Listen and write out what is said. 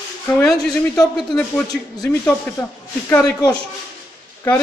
Калоянче, вземи топката, не плачи. Вземи топката и вкарай кош. Вкарай.